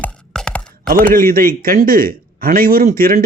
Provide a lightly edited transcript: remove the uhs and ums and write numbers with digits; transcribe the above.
அவர்கள் இதை கண்டு அனைவரும் திரண்டு.